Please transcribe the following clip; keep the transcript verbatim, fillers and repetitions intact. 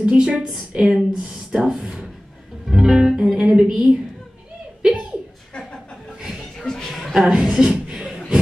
T-shirts and stuff. And, and a baby. Baby! Uh,